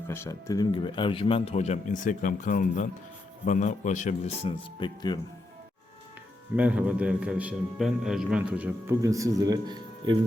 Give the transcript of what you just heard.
Arkadaşlar, dediğim gibi Ercüment Hocam Instagram kanalından bana ulaşabilirsiniz. Bekliyorum. Merhaba değerli kardeşlerim. Ben Ercüment Hoca. Bugün sizlere evin